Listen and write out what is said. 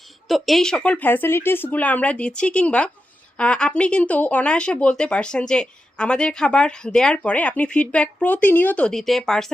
তো এই সকল ফ্যাসিলিটিসগুলো আমরা দিচ্ছি। কিংবা আপনি কিন্তু অনায়াসে বলতে পারছেন যে আমাদের খাবার দেওয়ার পরে আপনি ফিডব্যাক প্রতিনিয়ত দিতে পারছেন।